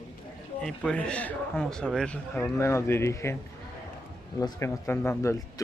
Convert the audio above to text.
Y pues vamos a ver a dónde nos dirigen los que nos están dando el tour.